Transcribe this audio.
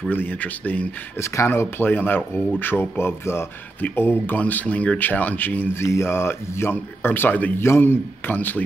Really interesting. It's kind of a play on that old trope of the old gunslinger challenging the young gunslinger.